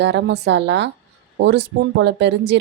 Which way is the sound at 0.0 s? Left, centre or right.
Right.